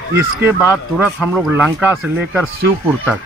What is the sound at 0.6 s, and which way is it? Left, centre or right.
Speech, centre.